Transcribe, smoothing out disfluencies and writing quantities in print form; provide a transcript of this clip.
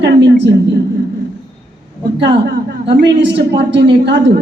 ఖండించింది. ఒక్క కమ్యూనిస్టు పార్టీనే కాదు.